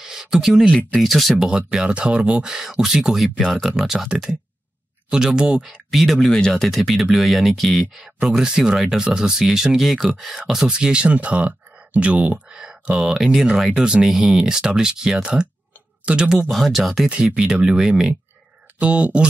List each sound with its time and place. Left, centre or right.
0.0 s a sound: centre
0.9 s speech: centre
1.5 s speech: centre
5.9 s speech: centre
16.4 s speech: centre
17.1 s speech: centre